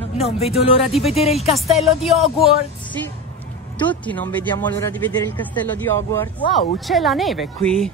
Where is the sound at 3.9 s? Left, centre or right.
Centre.